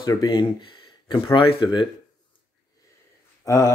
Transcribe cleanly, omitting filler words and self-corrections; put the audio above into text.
Being comprised of it.